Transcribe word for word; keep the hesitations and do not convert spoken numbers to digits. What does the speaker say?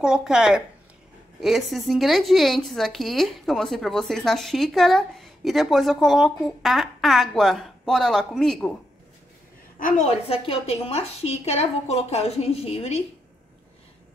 Colocar esses ingredientes aqui, que eu mostrei pra vocês na xícara, e depois eu coloco a água. Bora lá comigo? Amores, aqui eu tenho uma xícara, vou colocar o gengibre.